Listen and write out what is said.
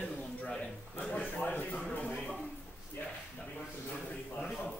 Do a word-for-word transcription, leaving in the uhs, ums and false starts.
Pendulum Dragon. Yeah, five games in a row main. Yeah. He went to mill last.